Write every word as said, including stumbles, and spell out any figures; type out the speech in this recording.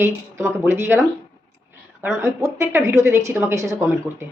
এই তোমাকে বলে দিয়ে গেলাম, কারণ আমি প্রত্যেকটা ভিডিওতে দেখছি তোমাকে এসে এসে কমেন্ট করতে।